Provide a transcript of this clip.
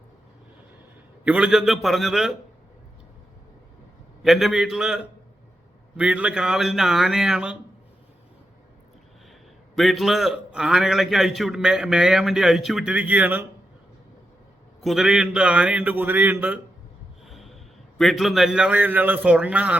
ഇവൾ ചെന്ന് പറഞ്ഞത്, എന്റെ വീട്ടിൽ കാവലിന് ആനയാണ്, വീട്ടിൽ ആനകളൊക്കെ അഴിച്ചു വിട്ട് മേയാൻ വേണ്ടി അഴിച്ചു വിട്ടിരിക്കുകയാണ്, കുതിരയുണ്ട്, ആനയുണ്ട്, കുതിരയുണ്ട്, വീട്ടിൽ നെല്ലറയല്ല സ്വർണ്ണ.